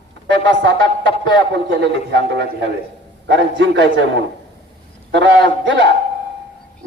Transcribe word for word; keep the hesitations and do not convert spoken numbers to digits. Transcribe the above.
जवळपास सात आठ टप्पे आपण केलेले ह्या आंदोलनाचे ह्यावेळेस, कारण जिंकायचंय म्हणून. तर अं, दिला.